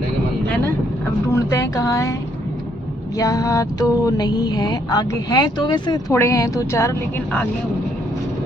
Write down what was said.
है ना। अब ढूंढते हैं कहाँ है। यहाँ तो नहीं है, आगे हैं तो वैसे थोड़े हैं तो चार, लेकिन आगे होंगे।